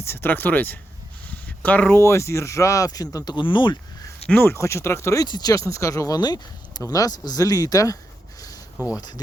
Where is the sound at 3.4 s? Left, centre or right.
Left.